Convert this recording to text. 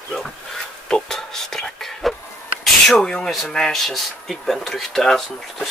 Wel, tot straks. Zo jongens en meisjes, ik ben terug thuis ondertussen.